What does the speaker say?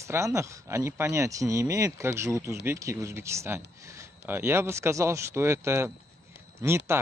Странах, они понятия не имеют, как живут узбеки в Узбекистане. Я бы сказал, что это не так.